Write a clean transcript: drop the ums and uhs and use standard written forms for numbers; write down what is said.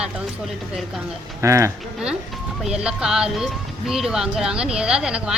வந்து சொல்லிட்டு போயிருக்காங்க. ஆ. அப்போ எல்லாம் காரு வீடு வாங்குறாங்க, நீ ஏதாவது எனக்கு.